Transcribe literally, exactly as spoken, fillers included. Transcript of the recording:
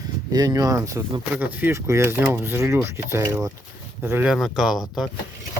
Є нюанси. От, наприклад, фішку я зняв з релюшки цієї от, реле накала, так?